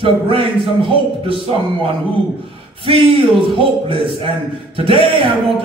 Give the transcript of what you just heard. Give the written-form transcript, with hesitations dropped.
To bring some hope to someone who feels hopeless. And today I want to